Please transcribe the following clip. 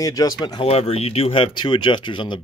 The adjustment, however, you do have two adjusters on the